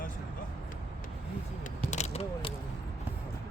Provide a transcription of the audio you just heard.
하시는가? 아니지, 너무 오래 걸리면.